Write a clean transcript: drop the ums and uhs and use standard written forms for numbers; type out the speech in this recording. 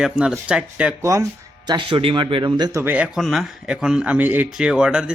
আপনার 4টা কম 400 ডিম আসবে এর মধ্যে। তবে এখন না, এখন আমি এই ট্রে অর্ডার।